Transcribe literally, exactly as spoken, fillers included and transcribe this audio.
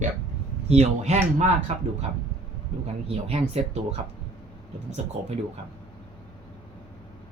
แบบเหี่ยวแห้งมากครับดูครับ ดูกันเหี่ยวแห้งเซ็ตตัวครับ เดี๋ยวผม scope ให้ดูครับ